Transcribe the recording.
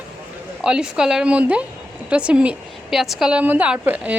Olive কালারের মধ্যে, একটা হচ্ছে পেঁয়াজ কালারের মধ্যে, আর।